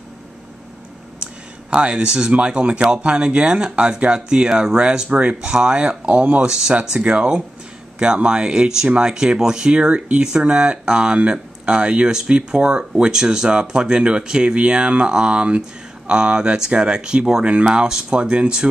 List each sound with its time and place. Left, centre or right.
1.2 s speech: right
6.4 s speech: centre